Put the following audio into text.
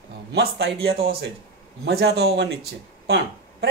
મસ્ત આઈડિયા તો હશે જ, મજા તો આવવાની જ છે, પણ.